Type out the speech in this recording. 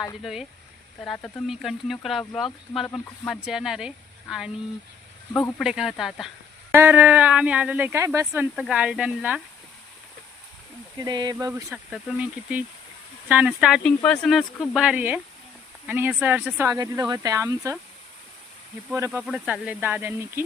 आलेलो आहे. तर आता तुम्ही कंटिन्यू करा ब्लॉग, तुम्हाला पण खूप मजा येणार आहे आणि बघू पुढे काय होतं आता. तर आम्ही आलेलो आहे काय बसवंत गार्डनला. इकडे बघू शकता तुम्ही किती छान, स्टार्टिंगपासूनच खूप भारी आहे. आणि हे सरचं स्वागत इथं होत आहे आमचं. हे पोरं पापुढं चालले दाद्यांनी की.